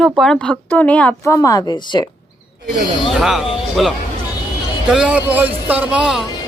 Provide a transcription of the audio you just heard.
પણ ભક્તોને આપવામાં આવે છે. હા, બોલો. કલ્યાણપુરા વિસ્તારમાં.